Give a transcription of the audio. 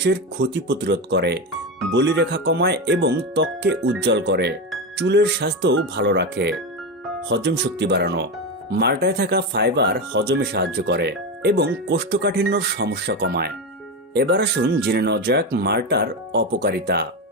ক্ষতি প্রতিরোধ করে, বলিরেখা কমায় এবং ত্বককে উজ্জ্বল করে। চুলের স্বাস্থ্যও ভালো রাখে। হজম শক্তি বাড়ানো। মাল্টায় থাকা ফাইবার হজমে সাহায্য করে এবং কোষ্ঠকাঠিন্যর সমস্যা কমায়। এবার আসুন জেনে নেওয়া যাক মাল্টার অপকারিতা।